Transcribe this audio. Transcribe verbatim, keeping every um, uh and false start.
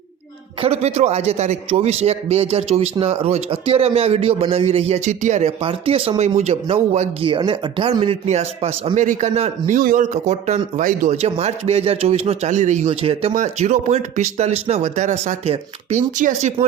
ખેડૂત મિત્રો, આજે તારીખ ચોવીસ એક બે હજાર ચોવીસના રોજ અત્યારે અમે આ વિડીયો બનાવી રહ્યા છીએ ત્યારે ભારતીય સમય મુજબ નવ વાગ્યે અને અઢાર મિનિટની આસપાસ અમેરિકાના New York cotton વાયદો, જે માર્ચ બે હજાર ચોવીસનો ચાલી રહ્યો છે, તેમાં ઝીરો પોઈન્ટ પિસ્તાલીસના વધારા સાથે પંચ્યાસી.